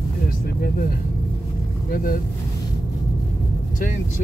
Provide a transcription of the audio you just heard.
Yes, the weather change.